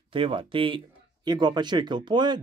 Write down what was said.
Tai va, tai jeigu apačioj kilpoja,